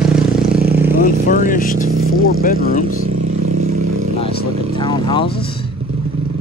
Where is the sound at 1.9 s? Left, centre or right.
Right.